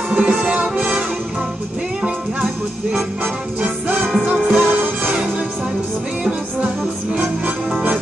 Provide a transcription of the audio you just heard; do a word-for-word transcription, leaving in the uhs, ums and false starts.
Ti še objemi, kaj potem in kaj potem, če srcem s tabo vem, vsaj posmem, vsaj posmem.